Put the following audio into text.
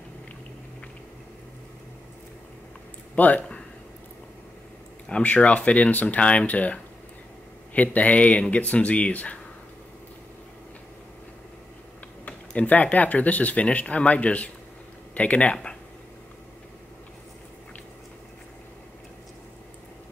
But I'm sure I'll fit in some time to hit the hay and get some Z's. In fact, after this is finished, I might just take a nap.